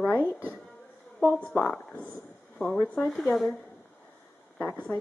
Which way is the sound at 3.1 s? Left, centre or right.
Centre.